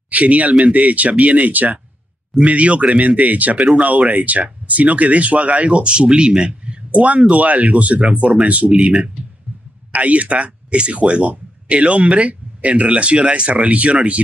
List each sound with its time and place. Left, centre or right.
0.1 s speech: right
2.4 s speech: right
9.9 s speech: right